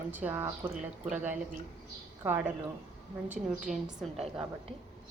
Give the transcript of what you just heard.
మంచిగా ఆకుకూరలు, కూరగాయలవి కాడలు మంచి న్యూట్రియంట్స్ ఉంటాయి కాబట్టి.